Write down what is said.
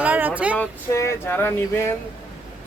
Colour আছে। ঘটনা হচ্ছে যারা নেবেন।